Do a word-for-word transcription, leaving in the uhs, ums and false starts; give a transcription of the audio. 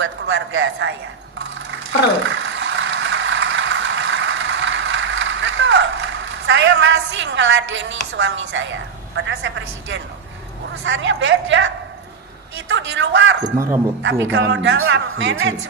Buat keluarga saya. Pearl. Betul. Saya masih ngeladeni suami saya. Padahal saya presiden loh. Urusannya beda. Itu di luar. Tapi kalau dalam manajemen.